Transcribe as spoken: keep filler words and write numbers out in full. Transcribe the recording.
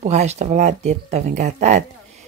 Borracha tava lá dentro, tava engatada.